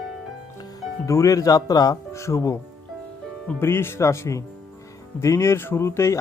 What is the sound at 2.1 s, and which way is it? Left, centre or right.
Speech, left.